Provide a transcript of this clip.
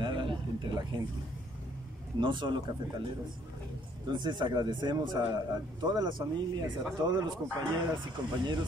Entre la gente, no solo cafetaleros. Entonces agradecemos a todas las familias, a todos los compañeras y compañeros.